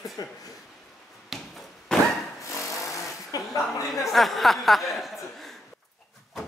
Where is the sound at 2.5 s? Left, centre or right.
Left.